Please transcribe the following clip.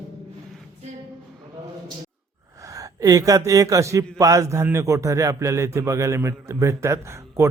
एकात एक अशी पाच धान्य कोठारे आपल्याला इथे बघायला भेटतात.